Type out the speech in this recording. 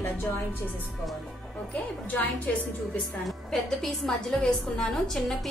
ఇలా జాయింట్ చేసేసుకోవాలి. ఓకే, ఇప్పుడు జాయింట్ చేసుకుని చూపిస్తాను. పెద్ద పీస్ మధ్యలో వేసుకున్నాను, చిన్న పీస్.